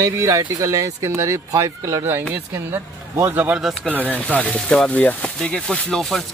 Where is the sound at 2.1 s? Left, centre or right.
Right.